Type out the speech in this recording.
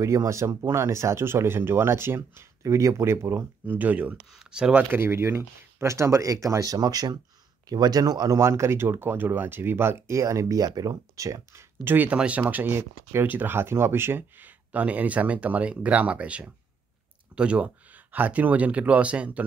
વિડીયોમાં સંપૂર્ણ અને સાચું સોલ્યુશન જોવાના છીએ, તો વિડીયો પૂરેપૂરો જોજો. શરૂઆત કરીએ વિડીયોની. પ્રશ્ન નંબર 1 તમારી સમક્ષ છે કે વજનનું અનુમાન કરી જોડકો જોડવાના છે. વિભાગ એ અને બી આપેલો છે. જોઈએ, તમારી સમક્ષ અહીં એક પેલું ચિત્ર હાથીનું આપ્યું છે અને એની સામે તમારે ગ્રામ આપે છે. તો જુઓ, હાથીનું વજન કેટલું આવશે? તો